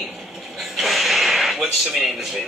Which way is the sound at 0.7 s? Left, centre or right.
Centre.